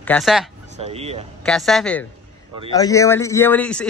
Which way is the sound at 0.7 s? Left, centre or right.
Right.